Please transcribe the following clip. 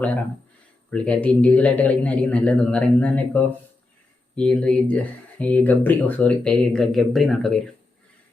പ്ലെയറാണ്. പുള്ളിക്കാരത്തി ഇൻഡിവിജ്വലായിട്ട് കളിക്കുന്നതായിരിക്കും നല്ലതെന്ന് തോന്നുന്നു. കാരണം ഇന്ന് തന്നെ ഇപ്പോൾ ഈ എന്തോ ഈ ഗബ്രി, ഓ സോറി, പേര് ഗബ്രി എന്നാട്ടോ പേര്.